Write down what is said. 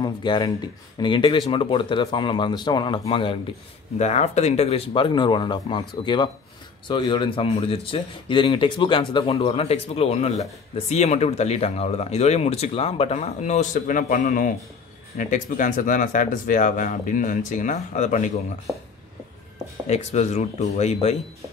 Of guarantee. எனக்கு integration மட்டும் போட தெரியல, ஃபார்முலா மறந்துச்சுன்னா 1.5 மார்க் கேரண்டி. இந்த after integration park இன்னொரு 1.5 மார்க்ஸ், ஓகேவா? ஸோ இதோட இந்த சம் முடிஞ்சிருச்சு. இதை நீங்கள் text book answer தான் கொண்டு வரணும். டெக்ஸ்ட் புக்கில் ஒன்றும் இல்லை, இந்த சிஏ மட்டும் இப்படி தள்ளிட்டாங்க, அவ்வளோதான். இதோடய முடிச்சுக்கலாம். பட் ஆனால் இன்னொரு ஸ்டெப் வேணால் பண்ணணும், எனக்கு text book answer தான் நான் சாட்டிஸ்ஃபை ஆவேன் அப்படின்னு நினச்சிங்கன்னா அதை பண்ணிக்கோங்க. X plus root 2 y by.